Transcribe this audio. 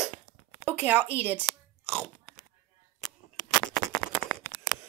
Okay, I'll eat it.